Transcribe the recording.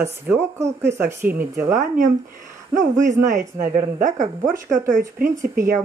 Со свеколкой, со всеми делами. Ну, вы знаете, наверное, да, как борщ готовить. В принципе, я